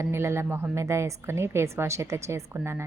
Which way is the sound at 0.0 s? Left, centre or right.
Right.